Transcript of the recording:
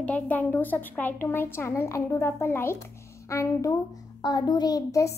Did, then do subscribe to my channel and do drop a like and do rate this.